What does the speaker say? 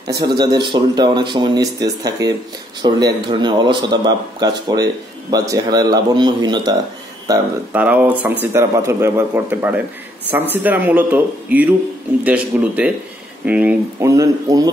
এছাড়া যাদের শরীরটা অনেক সময় নিস্তেজ থাকে, শরীরে এক ধরনের অলসতা ভাব কাজ করে বা চেহারায় লাবণ্যহীনতা, তারাও সামসিতারা পাথর ব্যবহার করতে পারেন। সামসিতারা মূলত ইউরোপ দেশগুলোতে উন্নত।